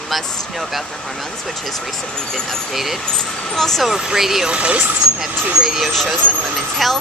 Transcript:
Must Know About Their Hormones, which has recently been updated. I'm also a radio host. I have two radio shows on women's health.